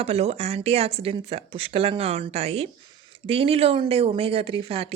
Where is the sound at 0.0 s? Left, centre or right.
Right.